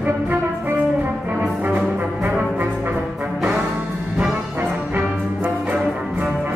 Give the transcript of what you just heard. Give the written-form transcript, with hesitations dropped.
(no speech)